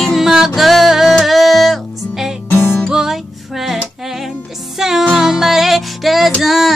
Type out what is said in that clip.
My girl's ex-boyfriend. This ain't wrong, but it doesn't.